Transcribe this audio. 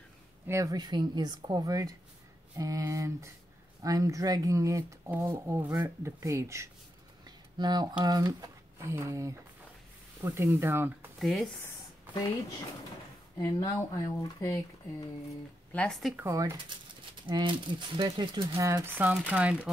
Everything is covered and I'm dragging it all over the page. Now I'm putting down this page, and now I will take a plastic card, and it's better to have some kind